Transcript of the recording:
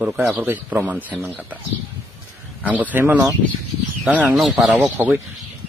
Aphuru khai proman saimankha ta. Ang bo saimano, tang ang nong para o khogwi.